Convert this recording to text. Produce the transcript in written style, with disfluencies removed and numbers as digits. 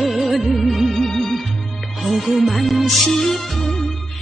보고만 싶은.